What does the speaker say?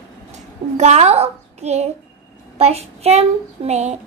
गांव के पश्चिम में।